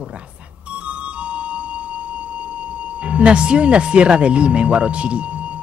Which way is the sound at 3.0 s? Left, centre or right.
Right.